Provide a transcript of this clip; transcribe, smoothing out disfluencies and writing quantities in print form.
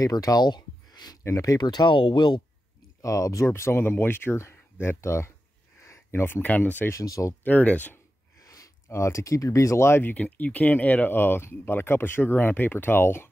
Paper towel, and the paper towel will absorb some of the moisture that, you know, from condensation. So there it is. To keep your bees alive, you can add about a cup of sugar on a paper towel.